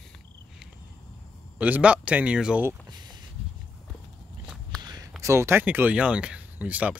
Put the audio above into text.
But it's about 10 years old. So technically young when you stop.